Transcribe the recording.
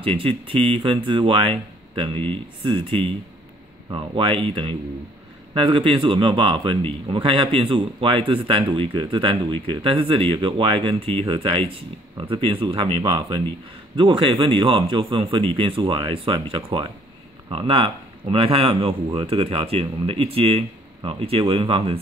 减去 t 分之 y 等于4t，啊，y 1等于5。那这个变数有没有办法分离？我们看一下变数 y，这是单独一个，这单独一个，但是这里有个 y 跟 t 合在一起，啊，这变数它没办法分离。如果可以分离的话，我们就用分离变数法来算比较快。好，那我们来看一下有没有符合这个条件。我们的一阶，啊，一阶微分方程。